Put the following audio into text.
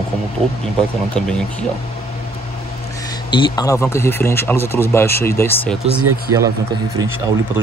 Como um todo, bem bacana também aqui, ó. E a alavanca referente à luz alta, luz baixa e das setas. E aqui a alavanca referente ao limpador.